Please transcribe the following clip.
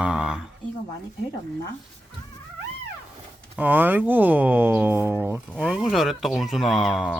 이거 많이 배렸나? 아이고, 아이고 잘했다 곰순아.